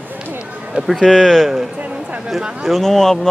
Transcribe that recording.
É porque Você não sabe amarrar? Eu não.